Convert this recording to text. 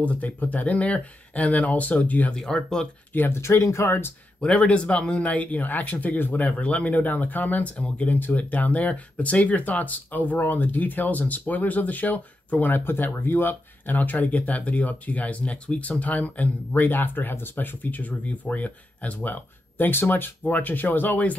That they put that in there. And then also, do you have the art book? Do you have the trading cards? Whatever it is about Moon Knight, you know, action figures, whatever. Let me know down in the comments and we'll get into it down there. But save your thoughts overall on the details and spoilers of the show for when I put that review up. And I'll try to get that video up to you guys next week sometime, and right after have the special features review for you as well. Thanks so much for watching the show as always.